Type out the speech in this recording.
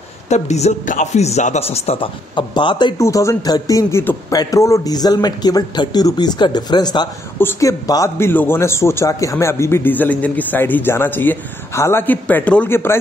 तब डीजल काफी ज्यादा सस्ता था। अब बात आई 2013 की, तो पेट्रोल और डीजल में केवल 30 रुपीज का डिफरेंस था। उसके बाद भी लोगों ने सोचा कि हमें अभी भी डीजल इंजन की साइड ही जाना चाहिए। हालांकि पेट्रोल के प्राइस